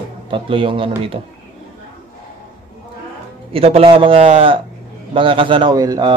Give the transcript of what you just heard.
Tatlo yung ano dito. Ito pala mga kasana oil,